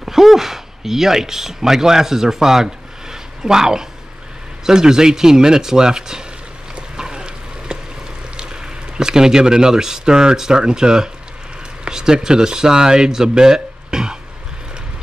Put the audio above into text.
Whew, yikes, my glasses are fogged. Wow. It says there's 18 minutes left. Just gonna give it another stir. It's starting to stick to the sides a bit.